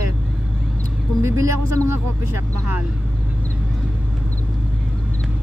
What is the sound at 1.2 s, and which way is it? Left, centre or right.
Speech, right.